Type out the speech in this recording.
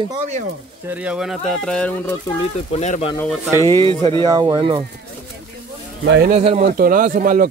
Sería bueno hasta traer un rotulito y poner, va, no botar. Sí, sería bueno. Imagínense el montonazo más lo